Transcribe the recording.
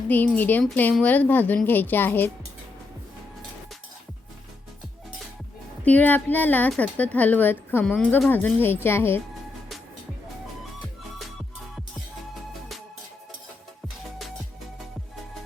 अगदी मीडियम फ्लेमवरच भाजून घ्यायचे आहेत. तीळ आपल्याला सतत हलवत खमंग भाजून घ्यायचे आहेत.